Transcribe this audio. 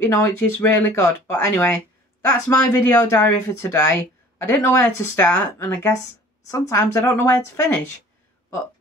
You know, it's just really good. But anyway, that's my video diary for today. I didn't know where to start, and I guess sometimes I don't know where to finish. But